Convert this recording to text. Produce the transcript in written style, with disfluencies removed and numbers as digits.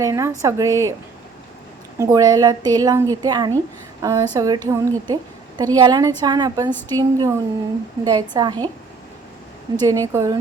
ना सगळे गोळ्याला तेल लावून घेते आणि सगळे ठेवून घेते. तर याला ना छान आपण स्टीम घेऊन द्यायचं आहे, जेणेकरून.